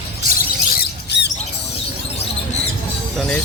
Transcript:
ตอนนี้